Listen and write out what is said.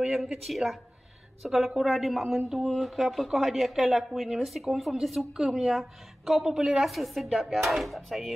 Yang kecil lah. So kalau korang ada mak mentua ke apa, kau hadiahkanlah kuih ni. Mesti confirm je suka punya. Kau pun boleh rasa sedap guys. Tak percaya.